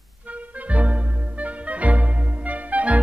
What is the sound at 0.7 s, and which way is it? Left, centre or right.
Music, right.